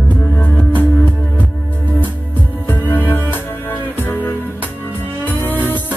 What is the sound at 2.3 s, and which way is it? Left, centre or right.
Music, left.